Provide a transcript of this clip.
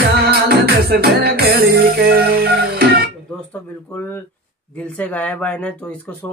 तो दोस्तों बिल्कुल दिल से गाया भाई ने, तो इसको।